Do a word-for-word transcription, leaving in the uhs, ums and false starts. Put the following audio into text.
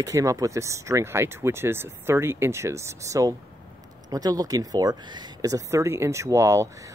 I came up with this string height, which is thirty inches. So what they're looking for is a thirty inch wall.